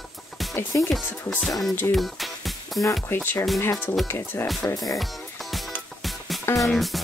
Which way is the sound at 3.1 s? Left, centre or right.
Left.